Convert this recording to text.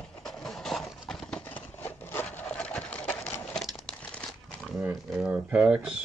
Alright, there are packs.